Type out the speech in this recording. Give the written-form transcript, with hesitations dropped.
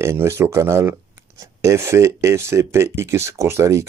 En nuestro canal FSPX Costa Rica.